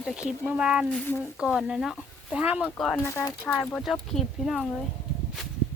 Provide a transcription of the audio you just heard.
แต่คลิปเมื่อวานมื้อก่อนนะเนาะไปหามื้อก่อนนะก็ถ่ายบ่จบคลิปพี่น้องเลย